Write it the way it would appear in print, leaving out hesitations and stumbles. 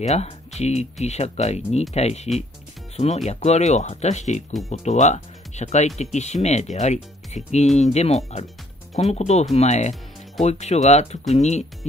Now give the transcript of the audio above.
や地域社会に対し、その役割を果たしていくことは社会的使命であり、責任でもある。このことを踏まえ、保育所が特に